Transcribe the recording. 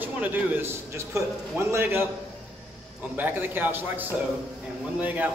What you want to do is just put one leg up on the back of the couch like so, and one leg out.